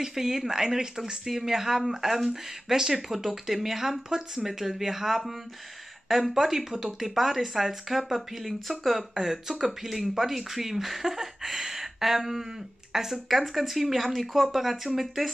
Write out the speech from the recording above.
Für jeden Einrichtungsstil. Wir haben Wäscheprodukte, wir haben Putzmittel, wir haben Bodyprodukte, Badesalz, Körperpeeling, Zuckerpeeling, Bodycream. Also ganz, ganz viel. Wir haben eine Kooperation mit